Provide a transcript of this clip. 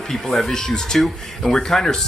People have issues too, and we're kind of